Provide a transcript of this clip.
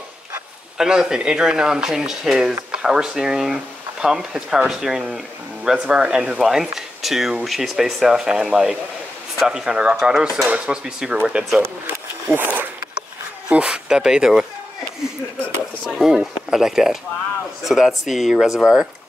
Another thing, Adrian changed his power steering pump, his power steering reservoir, and his lines to Chase Bay stuff and like stuff he found at RockAuto, so it's supposed to be super wicked, so. Oof, oof, that bay though. Ooh, I like that. So that's the reservoir.